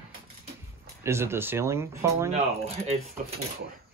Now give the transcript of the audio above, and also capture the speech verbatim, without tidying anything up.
Is it the ceiling falling? No, it's the floor.